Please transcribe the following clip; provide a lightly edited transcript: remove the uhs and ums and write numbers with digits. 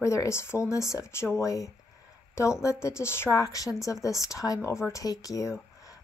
where there is fullness of joy. Don't let the distractions of this time overtake you.